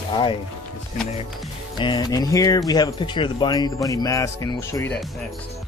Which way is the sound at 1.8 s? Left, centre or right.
Centre.